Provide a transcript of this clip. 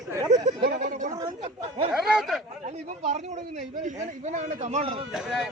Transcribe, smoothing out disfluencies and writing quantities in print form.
അല്ല, ഇവൻ പറഞ്ഞു കൊടുക്കുന്ന ഇവനാണ് കമാൻഡർ.